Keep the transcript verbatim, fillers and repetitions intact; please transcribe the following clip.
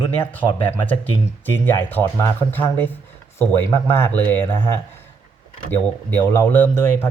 รุ่นนี้ถอดแบบมาจากจีนจีนใหญ่ถอดมาค่อนข้างได้สวยมากๆเลยนะฮะ เดี๋ยวเดี๋ยวเราเริ่มด้วยพระ